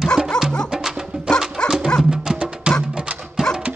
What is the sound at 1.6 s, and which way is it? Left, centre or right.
Music, left.